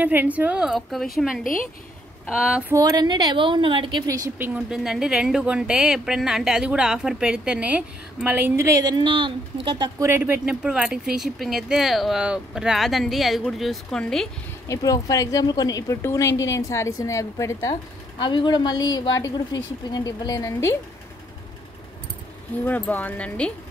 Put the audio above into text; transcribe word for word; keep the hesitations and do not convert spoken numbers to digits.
Friends, ఒక్క విషయం అండి, four hundred above ఉన్న వాటికే ఫ్రీ షిప్పింగ్ ఉంటుందండి. రెండు కొంటే ఎప్పుడన్నా, అంటే అది కూడా ఆఫర్ పెడితేనే. మళ్ళీ ఇందులో ఏదన్నా ఇంకా తక్కువ రేటు పెట్టినప్పుడు వాటికి ఫ్రీ షిప్పింగ్ అయితే రాదండి, అది కూడా చూసుకోండి. ఇప్పుడు ఫర్ ఎగ్జాంపుల్ కొన్ని ఇప్పుడు two ninety nine saris ఉన్నాయి, అవి పెడతా, అవి కూడా మళ్ళీ వాటికి కూడా ఫ్రీ షిప్పింగ్ అంటే ఇవ్వలేనండి. ఇది కూడా బాగుందండి.